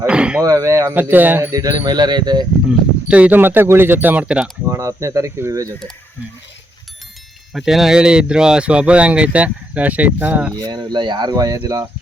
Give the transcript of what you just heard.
ನಮ್ಮವೇ ಆಮೇಲೆ ದಿಡಳಿ ಮೈಲಾರಿ ಐತೆ. ಇದು ಮತ್ತೆ ಗೂಳಿ ಜೊತೆ ಮಾಡ್ತೀರಾ? ಅಣ್ಣ, 10ನೇ ತಾರೀಕು ವಿವೇ ಜೊತೆ. ಮತ್ತೇನೋ ಹೇಳಿ, ಇದ್ರ ಸ್ವಭಾವ ಹೆಂಗೈತೆ? ರಾಶಿ ಐತಾ? ಏನು ಇಲ್ಲ, ಯಾರಿಗೂ ಆಯೋದಿಲ್ಲ.